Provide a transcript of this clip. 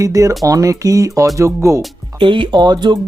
অনেকেই অযোগ্য। এই অযোগ্য।